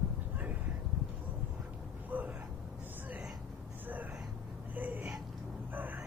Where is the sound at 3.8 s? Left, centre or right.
Right.